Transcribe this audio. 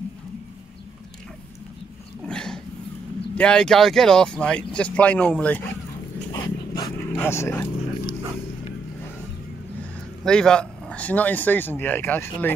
Diego, get off, mate. Just play normally. That's it. Leave her. She's not in season, Diego. So leave.